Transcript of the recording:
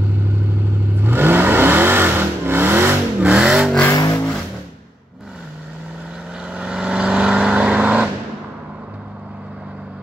(no speech)